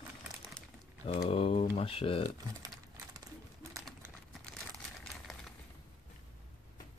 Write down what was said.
Oh my shit.